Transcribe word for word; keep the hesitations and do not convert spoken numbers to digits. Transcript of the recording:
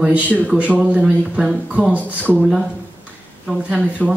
Var i tjugoårsåldern och gick på en konstskola långt hemifrån.